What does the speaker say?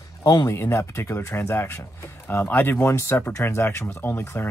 Only in that particular transaction. I did one separate transaction with only clearance.